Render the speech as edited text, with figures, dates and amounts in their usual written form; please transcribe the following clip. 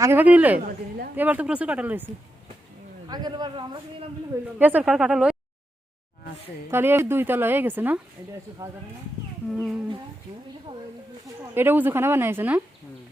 আগের বার কিনলে? এবার তো প্রচুর কাঁঠাল হয়েছে। এ সরকার কাঁঠাল হয়। তাহলে এই দুই তলা হয়ে গেছে না? এটা উজুখানা বানাইছে না?